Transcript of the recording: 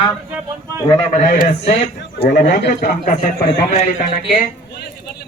Safe. ಒಂದು ಅಂಕ ಸೇರ್ಪಡೆ ಬೊಮ್ಮನಹಳ್ಳಿ ತಂಡಕ್ಕೆ.